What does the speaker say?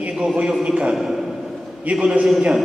Jego wojownikami, Jego narzędziami.